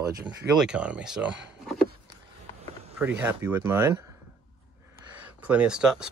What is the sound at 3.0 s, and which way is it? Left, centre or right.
Speech, centre.